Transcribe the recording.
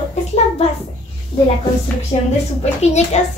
Es la base de la construcción de su pequeña casita.